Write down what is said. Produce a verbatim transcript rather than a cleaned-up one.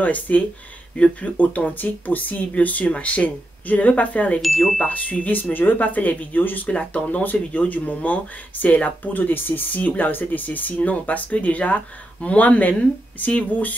Rester le plus authentique possible sur ma chaîne. Je ne veux pas faire les vidéos par suivisme. Je ne veux pas faire les vidéos jusque la tendance vidéo du moment, c'est la poudre de ceci ou la recette de ceci. Non, parce que déjà, moi-même, si vous